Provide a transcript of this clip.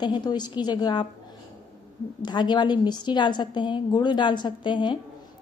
हैं तो इसकी जगह आप धागे वाली मिश्री डाल सकते हैं, गुड़ डाल सकते हैं।